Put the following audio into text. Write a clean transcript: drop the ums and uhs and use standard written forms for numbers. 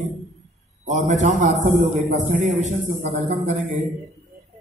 और मैं चाहूंगा आप सब लोग एक बार स्टैंडिंग ओवेशन से उनका welcome करेंगे।